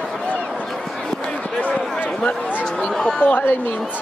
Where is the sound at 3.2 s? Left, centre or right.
Left.